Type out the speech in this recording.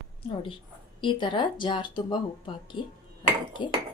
ನೋಡಿ, ಈ ಥರ ಜಾರ್ ತುಂಬ ಉಪ್ಪು ಹಾಕಿ ಅದಕ್ಕೆ.